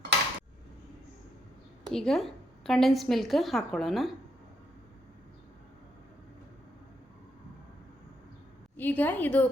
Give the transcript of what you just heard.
ಈಗ condense milk ಹಾಕ್ಕೊಳ್ಳೋಣ. ಈಗ ಇದು.